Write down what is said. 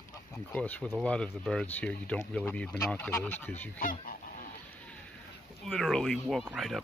Of course, with a lot of the birds here, you don't really need binoculars because you can literally walk right up.